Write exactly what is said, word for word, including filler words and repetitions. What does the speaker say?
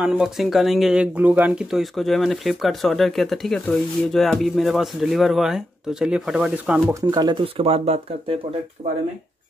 Unboxing करेंगे एक glue gun की। तो इसको जो है मैंने फ्लिपकार्ट से ऑर्डर किया था, ठीक है। तो ये जो है अभी मेरे पास डिलीवर हुआ है। तो चलिए फटाफट इसको अनबॉक्सिंग कर लेते हैं, उसके बाद बात करते हैं प्रोडक्ट के बारे में।